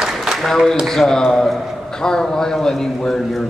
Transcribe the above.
Now, is Carlisle anywhere near